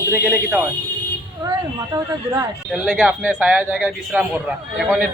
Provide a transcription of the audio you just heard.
রোদ্রে গেলে কিতা হয়? ওই মাথা উথা ঘুরায়। এর লেগে আপনি ছায়া জায়গায় বিশ্রাম কররা। এখন।